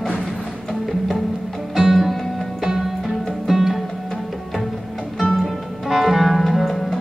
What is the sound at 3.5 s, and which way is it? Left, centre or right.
Music, centre.